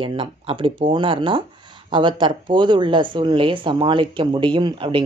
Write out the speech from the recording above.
எண்ணம். அப்படி போனார்னா அவர் தற்போது உள்ள சூழ்நிலையை சமாளிக்க முடியும்.